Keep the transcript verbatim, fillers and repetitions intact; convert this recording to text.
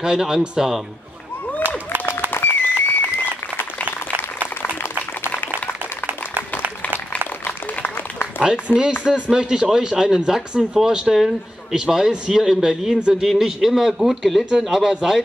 Keine Angst haben. Als nächstes möchte ich euch einen Sachsen vorstellen. Ich weiß, hier in Berlin sind die nicht immer gut gelitten, aber seit